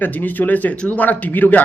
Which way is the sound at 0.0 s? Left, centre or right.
Left.